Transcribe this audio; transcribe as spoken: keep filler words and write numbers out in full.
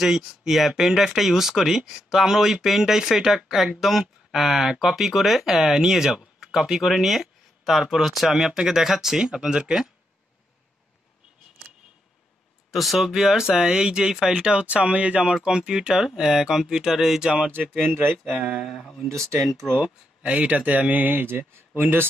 যেই pen ড্রাইভটা use করি, তো আমরা ওই পেন ড্রাইভে এটা একদম কপি করে নিয়ে যাব। কপি করে নিয়ে তারপর হচ্ছে আমি আপনাকে দেখাচ্ছি আপনাদেরকে। তো সো ভিউয়ার্স, এই যে এই ফাইলটা হচ্ছে আমি এই যে আমার কম্পিউটার কম্পিউটারে এই যে আমার যে pen drive Windows ten Pro, এইটাতে আমি এই যে উইন্ডোজ।